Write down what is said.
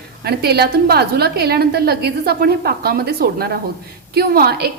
आणि तेलातून बाजूला केल्यानंतर लगेचच आपण हे पाकामध्ये सोडणार आहोत किंवा एक